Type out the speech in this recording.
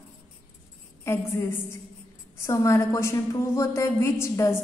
exist. So हमारा question prove होता है which does.